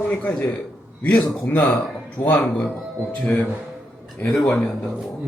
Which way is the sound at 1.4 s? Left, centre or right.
Left.